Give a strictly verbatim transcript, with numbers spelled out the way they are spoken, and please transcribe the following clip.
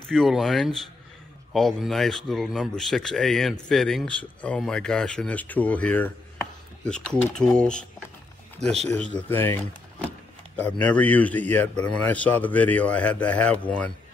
Fuel lines, all the nice little number six A N fittings. Oh my gosh, and this tool here, this Cool Tools, this is the thing. I've never used it yet, but when I saw the video, I had to have one.